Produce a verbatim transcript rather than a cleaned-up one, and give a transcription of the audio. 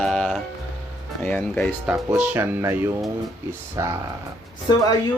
Ayan guys, tapos yan na yung isa. So ayun.